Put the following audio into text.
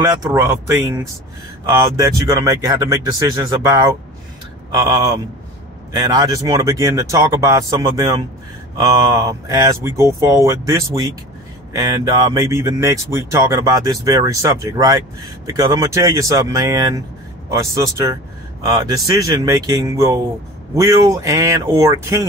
Plethora of things that you're going to have to make decisions about. And I just want to begin to talk about some of them as we go forward this week and maybe even next week, talking about this very subject, right? Because I'm going to tell you something, man or sister, decision making will and or can.